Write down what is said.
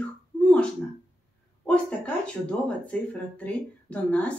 Можна. Ось така чудова цифра 3 до нас.